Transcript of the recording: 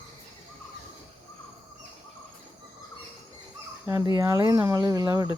ഇയാളെയും നമ്മൾ വിളവെടുക്കും.